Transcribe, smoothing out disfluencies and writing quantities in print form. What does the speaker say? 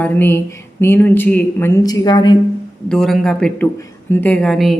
వారిని నీ నుంచి మంచిగానే దూరంగా పెట్టు. అంతేగాని.